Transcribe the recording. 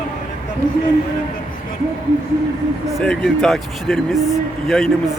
Sevgili takipçilerimiz, yayınımızı